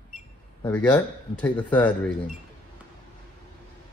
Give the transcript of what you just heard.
There we go. And take the third reading.